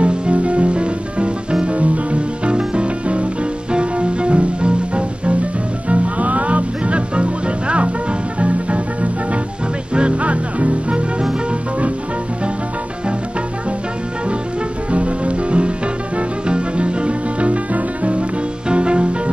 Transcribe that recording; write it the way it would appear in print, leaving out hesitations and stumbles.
Oh, pick that boogie woogie now. I mean, red hot now.